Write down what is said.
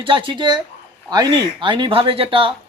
চাইছি যে আইনিভাবে যেটা।